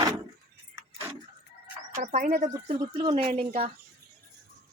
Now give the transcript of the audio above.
ఇక్కడ పైన అయితే గుత్తులు గుత్తులుగా ఉన్నాయండి ఇంకా.